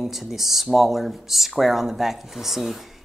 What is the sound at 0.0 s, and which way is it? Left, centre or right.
A man's voice, centre.